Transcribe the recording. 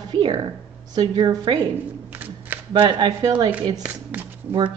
Fear. So you're afraid. But I feel like it's working.